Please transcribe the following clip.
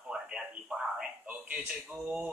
Ada di Pahang. Okey, cikgu.